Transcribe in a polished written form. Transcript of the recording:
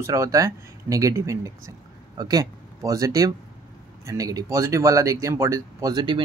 दूसरा होता है negative indexing. Okay, positive and negative. Positive वाला देखते हैं। पॉजिटिव।